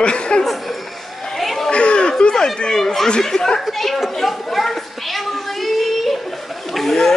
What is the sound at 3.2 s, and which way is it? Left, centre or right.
Speech, centre.